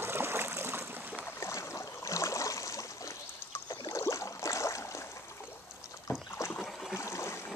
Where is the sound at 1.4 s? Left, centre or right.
Left.